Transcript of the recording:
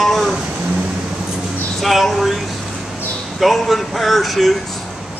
Salaries, golden parachutes.